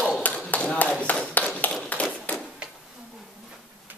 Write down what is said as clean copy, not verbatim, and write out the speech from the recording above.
Nice.